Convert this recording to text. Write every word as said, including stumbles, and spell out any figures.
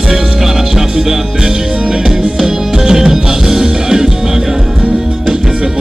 Tem os caras chatos da até dispensa. Chegam falando pra eu devagar, porque se eu